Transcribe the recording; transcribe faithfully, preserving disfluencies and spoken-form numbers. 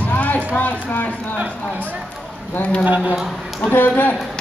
Nice nice nice nice nice，靚嘅靚嘅，OK OK。